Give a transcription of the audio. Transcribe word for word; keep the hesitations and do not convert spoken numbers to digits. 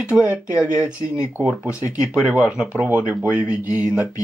Четвертий авіаційний корпус, який переважно проводив бойові дії на